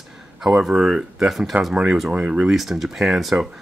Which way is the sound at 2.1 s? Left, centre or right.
Centre.